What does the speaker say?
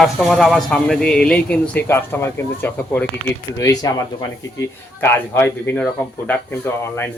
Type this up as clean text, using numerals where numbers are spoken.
Customer আমার সামনে দিয়ে এলেই কিন্তু সেই কাস্টমার কিন্তু চোখে পড়ে কী কী রয়েছে আমার দোকানে, কী কী কাজ হয়, বিভিন্ন রকম প্রোডাক্ট কিন্তু অনলাইন।